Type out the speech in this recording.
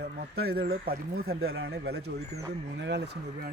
മൊത്തം ഇതുള്ളത് 13 സെൻറ്റ് സ്ഥലമാണ്. വില ചോദിക്കുന്നത് 3.25 ലക്ഷം രൂപയാണ്.